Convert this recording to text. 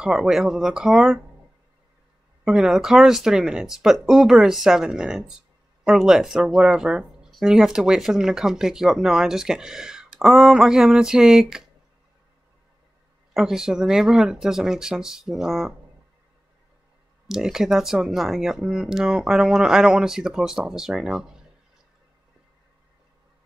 Car. Wait, hold on. The car. Okay, no, the car is 3 minutes, but Uber is 7 minutes. Or Lyft or whatever. And then you have to wait for them to come pick you up. No, I just can't. Okay, I'm gonna take... Okay, so the neighborhood doesn't make sense to do that. Okay, that's so not yet. No, I don't want to see the post office right now.